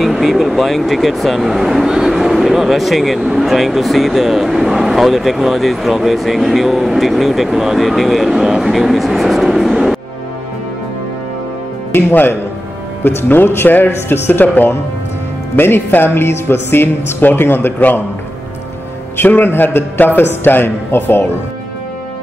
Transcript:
People buying tickets and rushing in, trying to see how the technology is progressing, new technology, new aircraft, new missile system. Meanwhile, with no chairs to sit upon, many families were seen squatting on the ground. Children had the toughest time of all.